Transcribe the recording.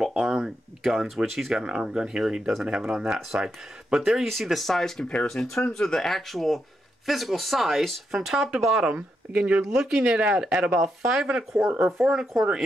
Arm guns, which he's got an arm gun here and he doesn't have it on that side. But there you see the size comparison. In terms of the actual physical size, from top to bottom, again, you're looking at about 5¼ or 4¼